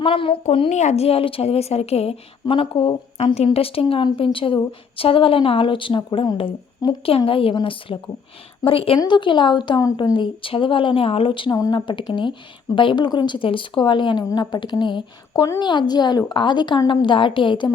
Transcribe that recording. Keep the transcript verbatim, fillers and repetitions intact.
మనము కొన్ని అధ్యాయాలు చదివేసరికి మనకు అంత ఇంట్రెస్టింగ్గా అనిపించదు, చదవాలనే ఆలోచన కూడా ఉండదు, ముఖ్యంగా యవనస్తులకు. మరి ఎందుకు ఇలా అవుతూ ఉంటుంది? చదవాలనే ఆలోచన ఉన్నప్పటికీ, బైబిల్ గురించి తెలుసుకోవాలి అని ఉన్నప్పటికీ కొన్ని అధ్యాయాలు ఆదికాండం దాటి అయితే.